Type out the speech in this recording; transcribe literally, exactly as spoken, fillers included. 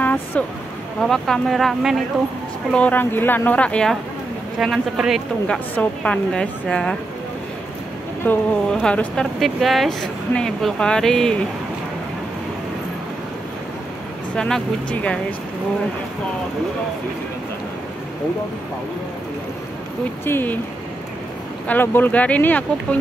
Masuk bawa kameramen itu sepuluh orang, gila norak ya. Jangan seperti itu, nggak sopan guys ya. Tuh harus tertib guys. Nih Bulgari. Sana Gucci guys tuh. Gucci. Kalau Bulgari ini aku punya.